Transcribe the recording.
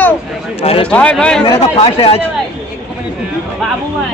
अरे भाई, मेरा तो फास्ट है आज।